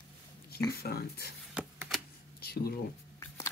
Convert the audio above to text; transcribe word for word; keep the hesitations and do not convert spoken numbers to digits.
Cufant. Chewtle.